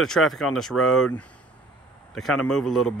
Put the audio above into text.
The traffic on this road, they kind of move a little